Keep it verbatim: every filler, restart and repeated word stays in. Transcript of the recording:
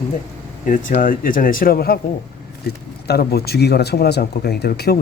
근데 제가 예전에 실험을 하고 따로 뭐 죽이거나 처분하지 않고 그냥 이대로 키우고.